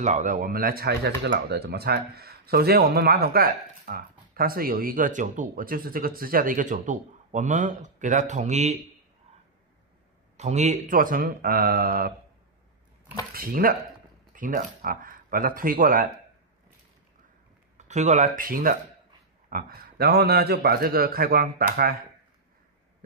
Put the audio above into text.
老的，我们来拆一下这个老的怎么拆。首先，我们马桶盖啊，它是有一个角度，就是这个支架的一个角度，我们给它统一做成平的啊，把它推过来，推过来平的啊，然后呢就把这个开关打开。